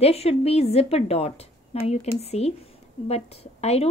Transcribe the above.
There should be zipper dot. Now you can see, but I don't.